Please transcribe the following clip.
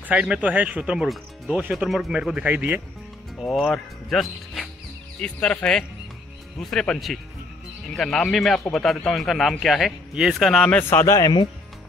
Side में तो है शुतुरमुर्ग, दो शुतुरमुर्ग मेरे को दिखाई दिए, और जस्ट इस तरफ है दूसरे पंछी। इनका नाम भी मैं आपको बता देता हूँ, इनका नाम क्या है। ये इसका नाम है सादा एमू।